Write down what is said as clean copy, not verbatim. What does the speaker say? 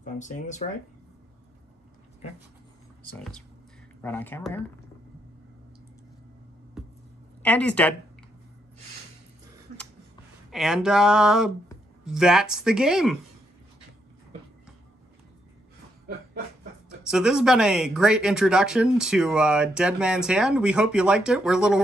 If I'm seeing this right. Okay. So it's right on camera here. And he's dead. And that's the game. So this has been a great introduction to Dead Man's Hand. We hope you liked it. We're a little